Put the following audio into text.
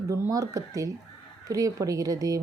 துன்மார்க்கத்தில் பிரியப்படுகிறது.